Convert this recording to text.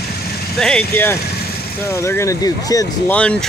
Thank you. So they're going to do kids' lunch.